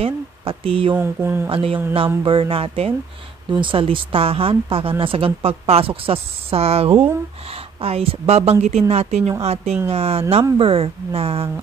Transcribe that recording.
Pati yung kung ano yung number natin dun sa listahan para nasa ganun pagpasok sa room ay babanggitin natin yung ating number ng